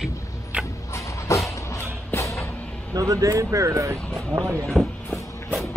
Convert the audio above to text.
Another day in paradise. Oh yeah.